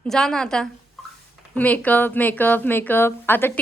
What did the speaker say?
जा ना आता. Makeup, makeup, makeup आता.